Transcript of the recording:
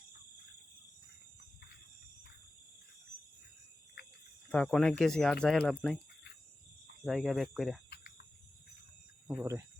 থাক, অনেক গেছি, আর যাই লাভ নাই, জায়গা ব্যাক করে উপরে।